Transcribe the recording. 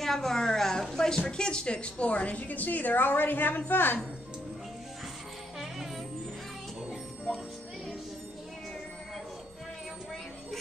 Have our place for kids to explore, and as you can see, they're already having fun.